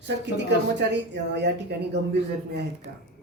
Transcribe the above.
Sir, किती कर्मचारी या ठिकाणी गंभीर जखमी आहेत का?